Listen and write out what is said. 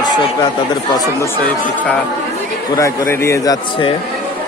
দর্শকরা তাদের পছন্দসই পিঠা ক্রয় করে নিয়ে যাচ্ছে।